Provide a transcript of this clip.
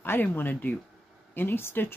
I didn't want to do any stitch.